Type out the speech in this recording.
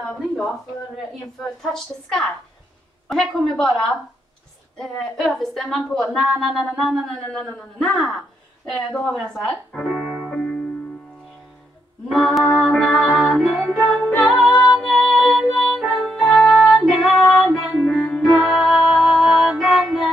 Övning då inför Touch the Sky. Och här kommer bara överstämman på na na na na na na na na na na na. Då har vi den så här. Na na na na na na na na na na na na.